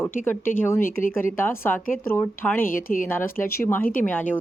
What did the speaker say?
गावठी कट्टे घेऊन विक्रीकरिता साकेत रोड, ठाणे येथे येणार असल्याची माहिती मिळाली होती.